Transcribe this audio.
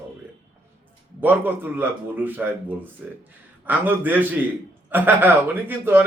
হবে। বরকতুল্লাহ বুলু সাহেব বলছে, আঙ্গ দেশি, উনি কিন্তু।